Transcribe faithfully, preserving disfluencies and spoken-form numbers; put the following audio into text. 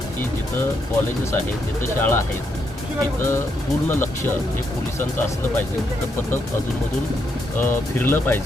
की जिथं कॉलेजेस आहेत, जिथं शाळा आहेत, तिथं पूर्ण लक्ष हे पोलिसांचं असलं पाहिजे. तिथं पथक अधूनमधून अ, फिरलं पाहिजे.